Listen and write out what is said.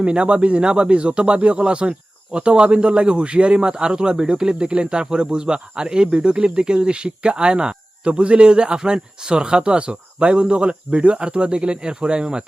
মিনা ভাবি, জিনা ভাবি, যত ভাবি অকল আছইন, অত ভাবিন্তর লাগি হুঁশিয়ারি মাত। আরো থুড়া ভিডিও ক্লিপ দেখিলেন, তারপরে বুঝবা। আর এই ভিডিও ক্লিপ দেখিয়া যদি শিক্ষা আয় না, তো বুঝিলে যে আপনাইন সরকাতো আছো। ভাই বন্ধু অকল, ভিডিও আর থুড়া দেখিলেন, এরপরে আমি মাতি।